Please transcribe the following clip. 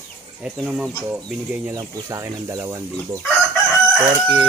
Ito naman po, binigay niya lang po sa akin ng 2,000. 4K.